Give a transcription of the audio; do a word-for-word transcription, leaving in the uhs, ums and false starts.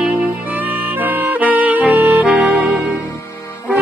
(no speech)